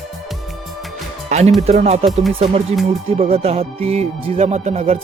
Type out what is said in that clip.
आणि मित्रांनो, आता तुम्ही समोर जी मूर्ती बघत आहात ती जिजामाता नगर.